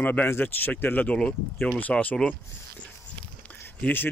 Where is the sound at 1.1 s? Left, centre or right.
Centre.